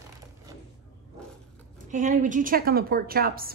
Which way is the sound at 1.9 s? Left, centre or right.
Right.